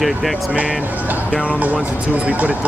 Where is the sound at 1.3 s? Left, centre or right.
Right.